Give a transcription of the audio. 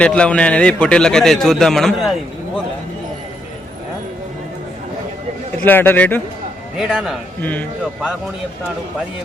ఎట్లా ఉన్నాయనేది పొట్టేళ్ళకైతే చూద్దాం మనం. ఎట్లా అంటే రేటు? రేటానా? 11 చెప్తాడు, 10.